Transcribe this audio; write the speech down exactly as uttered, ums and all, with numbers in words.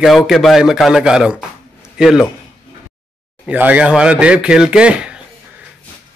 क्या okay bye, मैं खाना खा रहा हूँ। ये लो, ये आ गया हमारा देव खेल के।